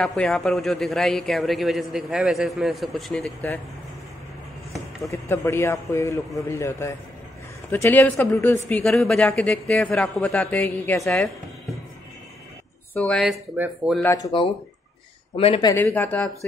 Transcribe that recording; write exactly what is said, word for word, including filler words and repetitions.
आपको यहाँ पर वो जो दिख रहा है ये कैमरे की वजह से दिख रहा है, वैसे इसमें ऐसे कुछ नहीं दिखता है। तो कितना बढ़िया आपको ये लुक में मिल जाता है। तो चलिए अब इसका ब्लूटूथ स्पीकर भी बजा के देखते हैं, फिर आपको बताते हैं कि कैसा है। सो गाइस, तो मैं फ़ोन ला चुका हूँ और मैंने पहले भी कहा था आपसे।